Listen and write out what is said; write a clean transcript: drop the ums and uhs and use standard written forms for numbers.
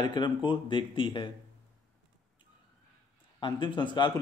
कार्यक्रम को देखती है। अंतिम संस्कार को।